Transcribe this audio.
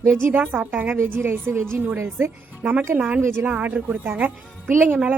Veggie தான் சாப்பிட்டாங்க. Veggie rice, veggie noodles. நமக்கு நான்வெஜ்லாம் ஆர்டர் கொடுத்தாங்க. பிள்ளைங்க மேலே.